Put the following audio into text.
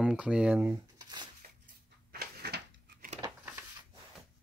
ឃ្លាន។